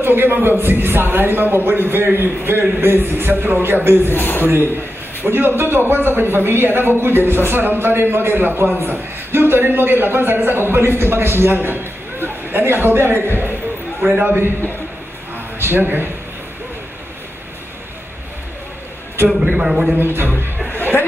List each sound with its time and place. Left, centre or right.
0.0 s a man's voice: right
4.1 s a man's voice: left
5.2 s a man's voice: right
15.6 s a man's voice: right
19.2 s a man's voice: right
20.0 s a man's voice: right
20.7 s music: left